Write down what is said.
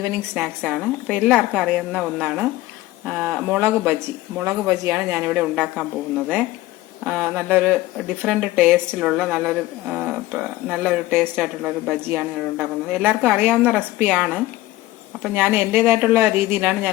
Evening snacks ആണ്. അപ്പോൾ എല്ലാവർക്കും അറിയുന്ന ഒന്നാണ് മുളക് ബജി. മുളക് ബജിയാണ് ഞാനിവിടെ ഉണ്ടാക്കാൻ പോകുന്നത്. നല്ലൊരു ഡിഫറെൻറ്റ് ടേസ്റ്റിലുള്ള നല്ലൊരു ടേസ്റ്റായിട്ടുള്ളൊരു ബജിയാണ് ഞാൻ ഉണ്ടാക്കുന്നത്. എല്ലാവർക്കും അറിയാവുന്ന റെസിപ്പിയാണ്. അപ്പം ഞാൻ എന്റേതായിട്ടുള്ള രീതിയിലാണ് ഞാൻ.